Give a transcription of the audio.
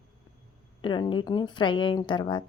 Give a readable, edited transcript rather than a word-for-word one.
రెండింటిని ఫ్రై అయిన తర్వాత.